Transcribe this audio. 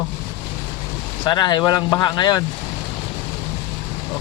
Sana ay walang baha ngayon.